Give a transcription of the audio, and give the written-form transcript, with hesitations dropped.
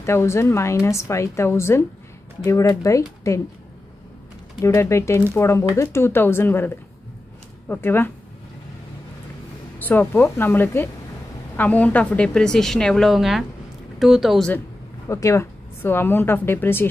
1000 minus 5000 divided by 10, divided by 10 போடும்போது 2000 வருது. ஓகேவா? ஸோ அப்போது நம்மளுக்கு amount of depreciation எவ்வளோங்க? 2000. ஓகேவா? So amount of depreciation.